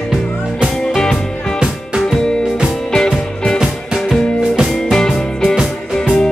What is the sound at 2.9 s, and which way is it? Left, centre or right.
Music, centre.